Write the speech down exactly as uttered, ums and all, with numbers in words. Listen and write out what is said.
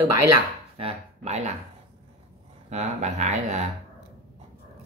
Bảy lần, à, bảy lần. Đó, bạn Hải là.